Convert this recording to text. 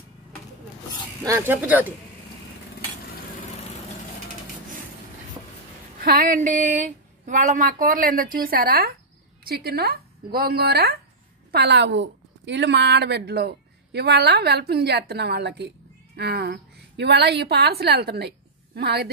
చెప్పు జ్యోతి. హాయ్ అండి, ఇవాళ మా కూరలు ఏందో చూసారా? చికెను, గోంగూర, పలావు. వీళ్ళు మా ఆడబిడ్డలు. ఇవాళ వెల్పింగ్ చేస్తున్నాం వాళ్ళకి. ఇవాళ ఈ పార్సల్ వెళ్తున్నాయి మా.